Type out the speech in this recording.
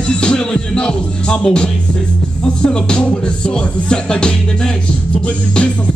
It's real in your nose. I'm a racist. I'm still a poet of sorts, except I gained an edge. So if you diss, I'm